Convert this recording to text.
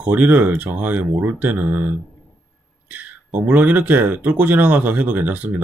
거리를 정확하게 모를 때는 물론 이렇게 뚫고 지나가서 해도 괜찮습니다.